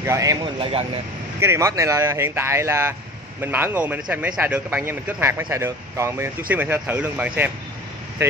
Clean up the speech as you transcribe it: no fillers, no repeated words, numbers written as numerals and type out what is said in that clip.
Rồi em của mình lại gần nè. Cái remote này là hiện tại là mình mở nguồn mình xem mới xài được các bạn nha, mình kích hoạt mới xài được. Còn chút xíu mình sẽ thử luôn bạn xem. Thì